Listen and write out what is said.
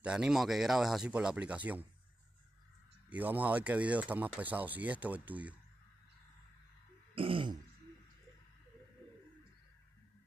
Te animo a que grabes así por la aplicación. Y vamos a ver qué video está más pesado, si este o el tuyo.